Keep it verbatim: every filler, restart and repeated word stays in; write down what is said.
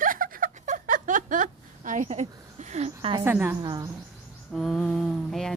Ayan. Ayan. Asa na? Oh. Ayan.